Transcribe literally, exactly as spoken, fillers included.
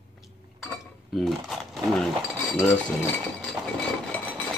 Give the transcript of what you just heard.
Mm. Này, nó.